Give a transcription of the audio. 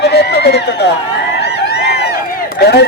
Ganesh.